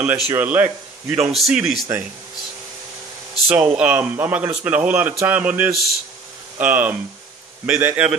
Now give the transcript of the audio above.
Unless you're elect, you don't see these things. So I'm not going to spend a whole lot of time on this. May that evidence.